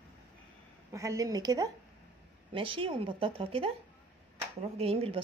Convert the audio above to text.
وهنلم كده ماشي، ونبططها كده، ونروح جايين.